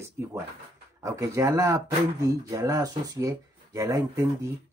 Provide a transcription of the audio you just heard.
Es igual. Aunque ya la aprendí, ya la asocié, ya la entendí.